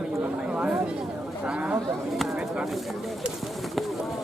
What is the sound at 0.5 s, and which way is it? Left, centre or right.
Chatter, right.